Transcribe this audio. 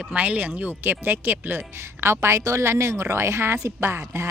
ไม้เหลืองอยู่เก็บได้เก็บเลย เอาไปต้นละ 150 บาทนะคะ